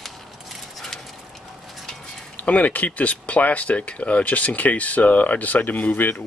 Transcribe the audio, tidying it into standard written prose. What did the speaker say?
I'm going to keep this plastic just in case I decide to move it.